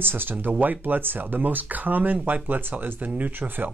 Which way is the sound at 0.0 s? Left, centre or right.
Right.